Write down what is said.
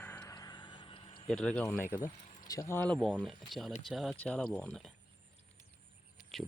ఎర్రగా ఉన్నాయి కదా, చాలా బాగున్నాయి, చాలా చాలా చాలా బాగున్నాయి.